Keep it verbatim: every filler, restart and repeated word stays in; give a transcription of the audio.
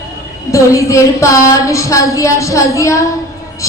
দলিজের পান সাজিয়া সাজিয়া।